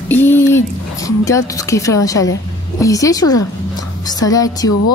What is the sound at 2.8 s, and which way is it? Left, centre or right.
A woman's voice, centre.